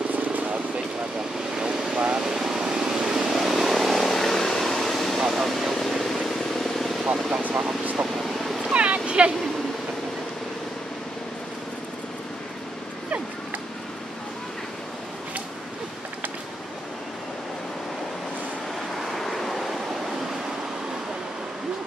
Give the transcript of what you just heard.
ច្រើនពេកខ្លាចតែញោបានថតឲ្យញោថតចង់ស្វាអស់ស្តុក ស្វានិយាយ។